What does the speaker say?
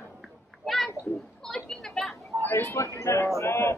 Guys, collecting the bat. Hey, who's collecting bats?